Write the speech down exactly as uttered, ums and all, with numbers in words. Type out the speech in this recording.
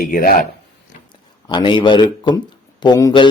அனைவருக்கும் பொங்கல்.